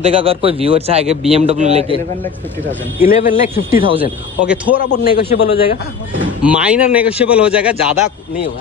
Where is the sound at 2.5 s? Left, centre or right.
Centre.